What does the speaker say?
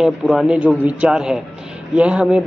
पुराने जो विचार है, यह हमें।